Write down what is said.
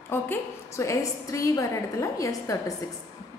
Okay, so S3 வர இடத்துல S36.